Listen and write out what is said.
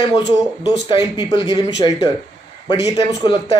Time also those kind people give him shelter, but ये time उसको लगता है।